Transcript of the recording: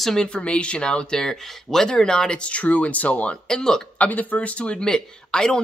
Some information out there, whether or not it's true and so on. And look, I'll be the first to admit, I don't